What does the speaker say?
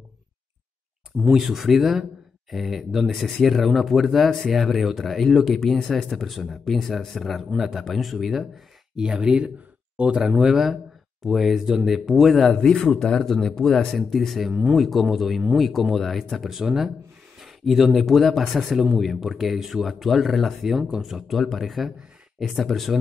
muy sufrida, donde se cierra una puerta, se abre otra. Es lo que piensa esta persona. Piensa cerrar una etapa en su vida y abrir otra nueva, pues donde pueda disfrutar, donde pueda sentirse muy cómodo y muy cómoda esta persona y donde pueda pasárselo muy bien, porque en su actual relación con su actual pareja, esta persona